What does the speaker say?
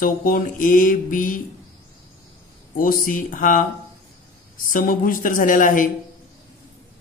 चौकोन ABOC हा समभुज तर झालेला आहे.